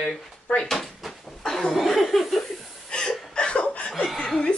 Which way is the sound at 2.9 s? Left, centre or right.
Centre.